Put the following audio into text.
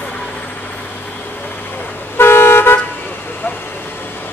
(no speech)